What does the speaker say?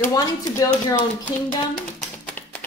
You're wanting to build your own kingdom.